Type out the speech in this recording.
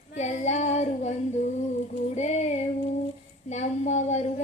ಎಲ್ಲಾರು ಒಂದು ಗೂಡೇವು ನಮ್ಮವರು.